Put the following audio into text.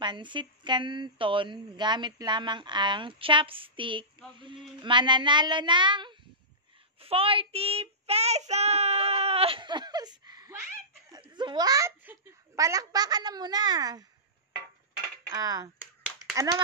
Pansit canton gamit lamang ang chopstick, mananalo ng 40 pesos! What? What? Palakpakan na muna. Ah. Ano?